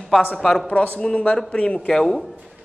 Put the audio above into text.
Passa para o próximo número primo, que é o